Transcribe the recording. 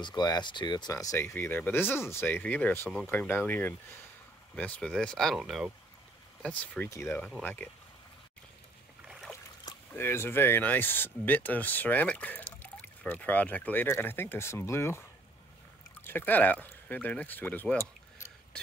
Glass too. It's not safe either. But this isn't safe either if someone came down here and messed with this. I don't know. That's freaky though. I don't like it. There's a very nice bit of ceramic for a project later, and I think there's some blue. Check that out right there next to it as well.